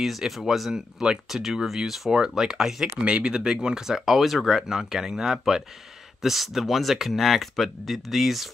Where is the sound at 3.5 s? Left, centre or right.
Centre.